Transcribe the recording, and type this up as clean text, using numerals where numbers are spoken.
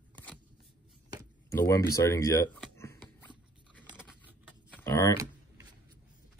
No Wemby sightings yet. All right.